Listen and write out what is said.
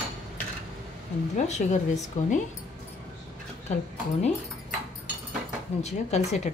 అందులో షుగర్ వేసుకొని కలుపుకొని మంచిగా కలిసేటట్టు.